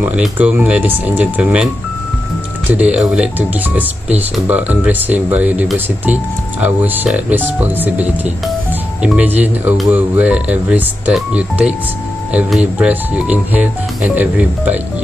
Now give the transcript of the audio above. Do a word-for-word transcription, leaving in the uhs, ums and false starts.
Assalamualaikum, ladies and gentlemen. Today I would like to give a speech about embracing biodiversity, our shared responsibility. Imagine a world where every step you take, every breath you inhale, and every bite.